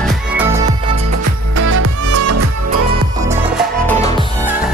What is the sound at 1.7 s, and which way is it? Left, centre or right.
Music, right.